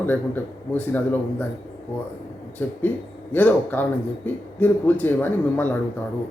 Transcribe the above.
లేకుంటే మూసీ నదిలో ఉందని చెప్పి ఏదో ఒక కారణం చెప్పి దీన్ని కూల్చేయమని మిమ్మల్ని అడుగుతాడు.